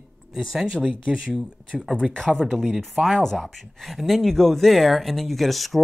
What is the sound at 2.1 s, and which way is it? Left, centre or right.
Speech, centre.